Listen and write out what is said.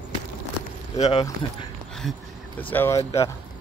Yeah. It's a wonder.